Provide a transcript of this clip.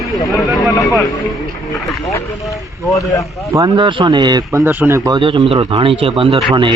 1501, 1501 ભાવ થયો છે મિત્રો. ધાણી છે 1500.